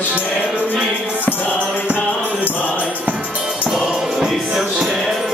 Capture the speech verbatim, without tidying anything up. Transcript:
Щедрий, ставай, наливай, родився.